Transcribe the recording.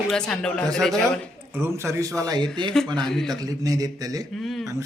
पुरा सांडवला होता त्याच्यावर. रूम सर्व्हिसवाला येते, पण आम्ही तकलीफ नाही देत त्याले. आम्ही.